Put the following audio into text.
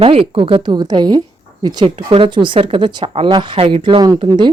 ఎక్కువగా తూగుతాయి. ఈ చెట్టు కూడా చూసారు కదా, చాలా హైట్లో ఉంటుంది.